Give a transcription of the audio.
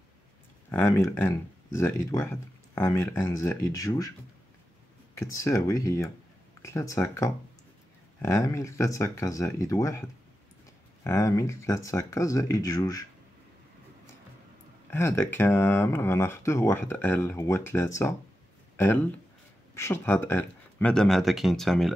عامل n زائد واحد عامل n زائد جوج كتساوي هي 3 k عامل 3 k زائد واحد عامل 3 k زائد جوج. هذا كامل غناخدوه واحد L هو 3 L، بشرط هاد L مادام هذا كينتمي.